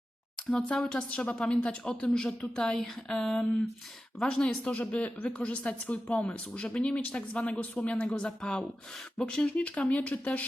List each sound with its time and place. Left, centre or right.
0.5 s a woman's voice: centre